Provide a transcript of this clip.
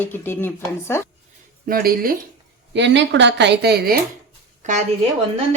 ಇಟ್ಟಿದ್ದೀನಿ ಫ್ರೆಂಡ್ಸ್. ನೋಡಿ, ಇಲ್ಲಿ ಎಣ್ಣೆ ಕೂಡ ಕಾಯ್ತಾ ಇದೆ, ಕಾದಿದೆ. ಒಂದೊಂದೇ.